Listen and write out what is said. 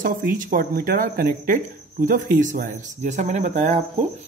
Of each wattmeter are connected to the phase wires. जैसा मैंने बताया आपको।